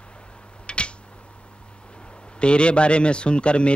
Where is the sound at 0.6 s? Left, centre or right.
Left.